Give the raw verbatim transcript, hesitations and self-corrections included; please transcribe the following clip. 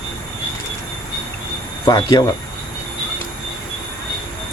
ฝาเขียวครับ